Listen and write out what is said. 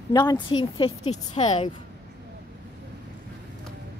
1952.